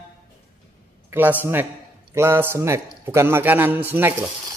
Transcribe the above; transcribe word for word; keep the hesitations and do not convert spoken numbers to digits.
Kelas snack, kelas snack, bukan makanan snack loh.